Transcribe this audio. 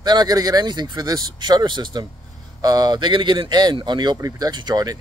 They're not going to get anything for this shutter system. They're going to get an N on the opening protection chart. An